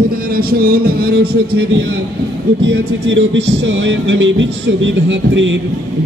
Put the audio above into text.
আসন আরশ ছেদিয়া উঠিয়াছি চির বিস্ময় আমি বিশ্ববিধাত্রীর।